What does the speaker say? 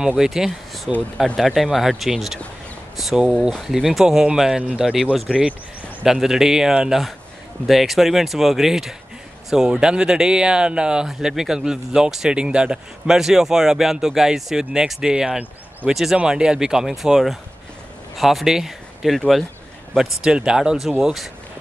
हो गई थी, so at that time I had changed. So leaving for home, and the day was great, done with the day, and the experiments were great. So done with the day, and let me conclude vlog stating that merci of our à bientôt guys, see you next day, and which is a Monday. I'll be coming for half day till 12, but still that also works.